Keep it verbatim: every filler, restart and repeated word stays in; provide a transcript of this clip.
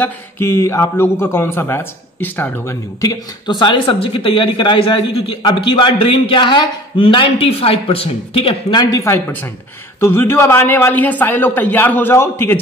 कि आप लोगों का कौन सा बैच स्टार्ट होगा न्यू, ठीक है। तो सारे सब्जेक्ट की तैयारी कराई जाएगी, क्योंकि अब की बार ड्रीम क्या है, पचानवे परसेंट, ठीक है, पचानवे परसेंट। तो वीडियो अब आने वाली है, सारे लोग तैयार हो जाओ, ठीक है।